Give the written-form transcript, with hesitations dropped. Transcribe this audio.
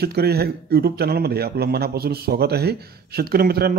शेतकरी ह्या यूट्यूब चॅनलमध्ये आपलं मनापासून स्वागत आहे. शेतकरी मित्रांनो.